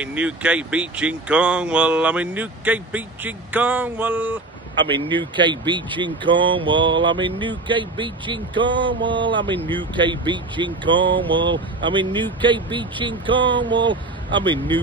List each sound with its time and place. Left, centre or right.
0.0 s speech: centre
4.9 s speech: centre